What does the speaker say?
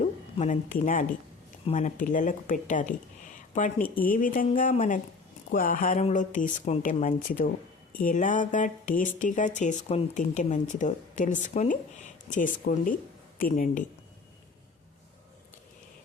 మనం తినాలి, మన పిల్లలకు పెట్టాలి. వాటిని ఏ విధంగా మనకు ఆహారంలో తీసుకుంటే మంచిదో, ఎలాగా టేస్టీగా చేసుకొని తింటే మంచిదో తెలుసుకొని చేసుకోండి, తినండి.